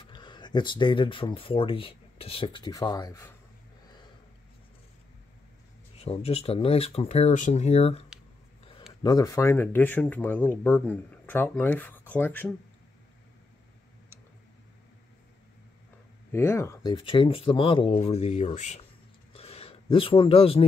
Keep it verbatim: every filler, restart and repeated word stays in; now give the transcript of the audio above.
It's dated from forty to sixty-five. So just a nice comparison here. Another fine addition to my little bird and trout knife collection. Yeah, they've changed the model over the years. This one does need